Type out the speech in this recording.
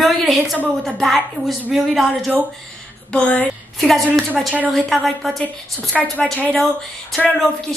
Really gonna hit someone with a bat. It was really not a joke. But if you guys are new to my channel, hit that like button, subscribe to my channel, turn on notifications.